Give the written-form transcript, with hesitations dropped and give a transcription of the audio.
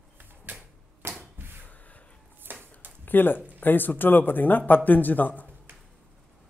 கீழே கை சுற்றளவு பார்த்திங்கன்னா 10 இன்ச்சு தான்.